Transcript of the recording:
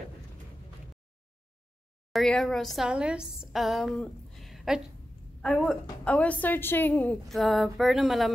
Maria Rosales. I was searching the Burnham.